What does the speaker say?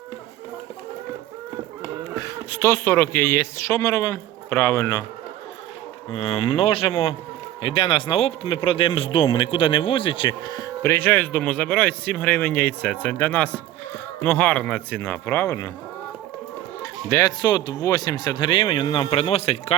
140 яєць. Що ми робимо? Правильно. Множимо. Йде нас на опт, ми продаємо з дому, нікуди не возячи. Приїжджають з дому, забирають 7 гривень яйце. Це для нас, ну, гарна ціна, правильно? 980 гривень вони нам приносять.